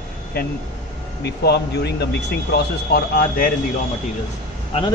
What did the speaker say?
can be formed during the mixing process or are there in the raw materials. Another